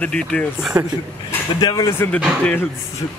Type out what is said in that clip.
The details. The devil is in the details.